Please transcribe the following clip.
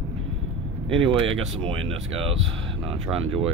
Anyway, I got some more in this, guys, and I'm trying to enjoy.